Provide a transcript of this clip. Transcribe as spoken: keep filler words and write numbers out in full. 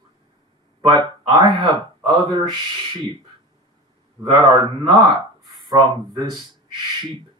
But I have other sheep that are not from this sheep.